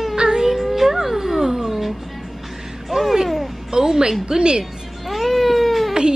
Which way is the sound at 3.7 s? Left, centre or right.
Right.